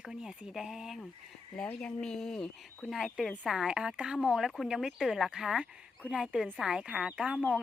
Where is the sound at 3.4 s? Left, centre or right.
Centre.